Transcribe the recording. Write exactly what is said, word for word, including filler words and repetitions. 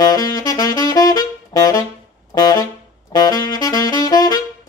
(no speech)